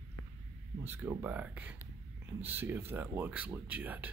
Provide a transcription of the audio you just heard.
Let's go back and see if that looks legit.